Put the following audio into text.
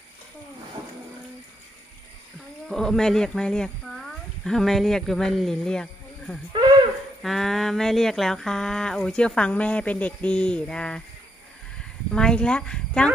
โอ้แม่เรียกแม่เรียก แม่เรียกดูแม่ลินเรียก แม่เรียกแล้วค่ะโอ้เชื่อฟังแม่เป็นเด็กดีนะ มาอีกแล้วจ้าง